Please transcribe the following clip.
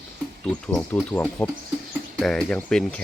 ตูถ่วงตูถ่วงครบ แต่ยังเป็นแข